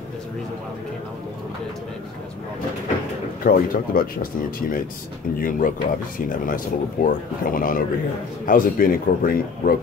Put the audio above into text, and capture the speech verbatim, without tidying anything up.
There's a reason why we came out the way we did today, because we all came together. Karl, you talked about trusting your teammates, and you and Rocco obviously seem to have a nice little rapport going on over here. How's it been incorporating Rocco?